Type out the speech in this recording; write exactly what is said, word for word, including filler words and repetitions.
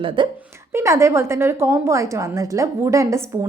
പിന്നെ അതേപോലെ തന്നെ ഒരു കോംബോ ആയിട്ട് വന്നിട്ടുള്ള വുഡന്റെ സ്പൂൺ.